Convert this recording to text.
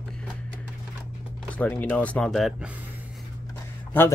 Just letting you know it's not that.